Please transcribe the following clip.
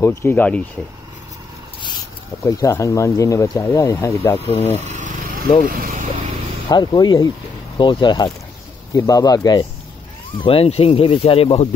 फौज की गाड़ी से। अब कैसा हनुमान जी ने बचाया। यहाँ के डॉक्टरों ने, लोग हर कोई यही सोच रहा था कि बाबा गए। भुवन सिंह भी बेचारे बहुत।